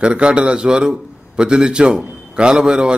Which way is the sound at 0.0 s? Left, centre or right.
Centre.